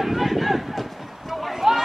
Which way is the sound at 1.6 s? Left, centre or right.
Centre.